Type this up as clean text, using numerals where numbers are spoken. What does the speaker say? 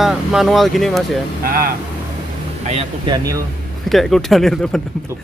Manual gini Mas ya. Nah, kayak kudanil. Kayak kudanil teman-teman.